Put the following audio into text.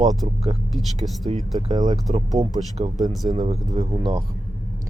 Патрубках пічки стоїть така електропомпочка в бензинових двигунах.